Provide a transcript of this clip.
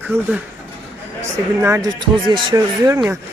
Yıkıldı. İşte günlerdir toz yaşıyoruz diyorum ya.